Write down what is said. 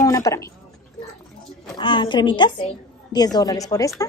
Una para mí. Ah, cremitas, 10 dólares por esta.